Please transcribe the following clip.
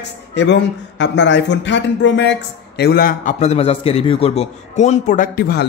এবং আপনার iPhone 13 Pro Max, এগুলা আপনাদের মাঝে আজকে রিভিউ করব। কোন প্রোডাক্টটি ভালো।